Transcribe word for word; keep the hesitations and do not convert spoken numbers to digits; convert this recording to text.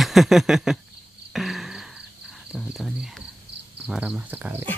Teman-teman ya, ramah sekali.